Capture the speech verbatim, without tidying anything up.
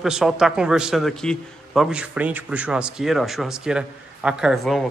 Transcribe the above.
O pessoal tá conversando aqui logo de frente pro churrasqueiro, ó, a churrasqueira a carvão.